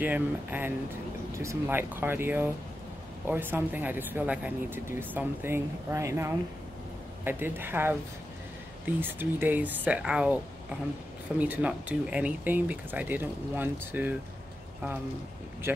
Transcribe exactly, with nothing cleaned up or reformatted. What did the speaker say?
Gym and do some light cardio or something. I just feel like I need to do something right now. I did have these three days set out um, for me to not do anything because I didn't want to um,